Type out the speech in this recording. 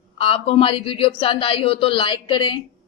आपको हमारी वीडियो पसंद आई हो तो लाइक करें।